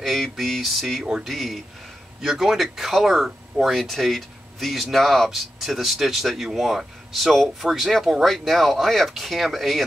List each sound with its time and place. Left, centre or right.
0.0 s speech: centre